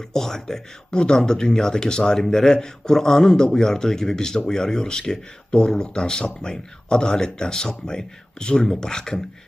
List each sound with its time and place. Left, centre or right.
0.1 s speech: centre